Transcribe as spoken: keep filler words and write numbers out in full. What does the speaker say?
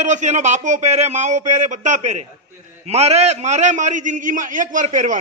એનો બાપો પહેરે, માવો પહેરે, બધા પહેરે. મારે મારે મારી જિંદગીમાં એક વાર પહેરવાનું.